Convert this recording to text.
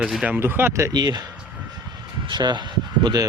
Йдемо до хати і ще буде.